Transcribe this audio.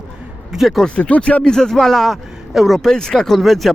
Gdzie konstytucja mi zezwala, Europejska Konwencja.